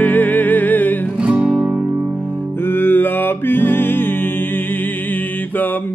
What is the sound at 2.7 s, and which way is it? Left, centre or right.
Music, left.